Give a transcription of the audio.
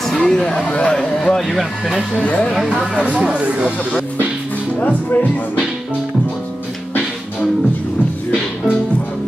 See that, bro? Well, you're gonna finish it? Yeah. That's crazy. 1, 2, 0.